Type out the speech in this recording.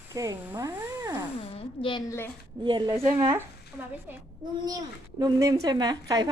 เก่งมาก เย็นเลย เย็นเลยใช่ไหม เอามาพี่เช นุ่มนิ่ม นุ่มนิ่มใช่ไหมใคร